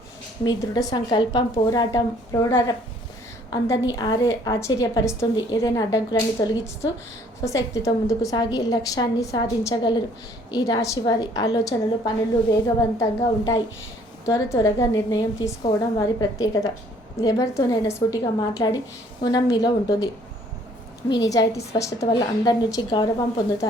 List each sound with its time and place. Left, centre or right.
0.4 s a woman's voice: centre
21.2 s a woman's voice: centre